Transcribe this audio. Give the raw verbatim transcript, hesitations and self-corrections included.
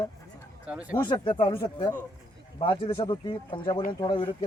होऊ शकते, चालू शकते. बाहेरच्या देशात होती, पंजाबवाल्यांनी थोडा विरोध केला.